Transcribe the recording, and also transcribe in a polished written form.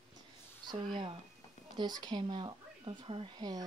So yeah, this came out of her head.